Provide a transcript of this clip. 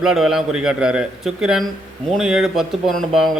எல்லாம் குறிகாட்டுறாரு. சுக்கிரன் 3, 7, 10, 11 பாவங்கள்.